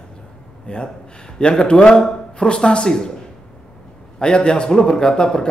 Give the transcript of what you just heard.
Ya. Yang kedua, frustasi. Ayat yang 10 berkata,